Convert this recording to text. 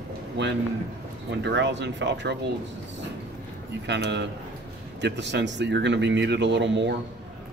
When Dorrell's in foul trouble, you kind of get the sense that you're going to be needed a little more.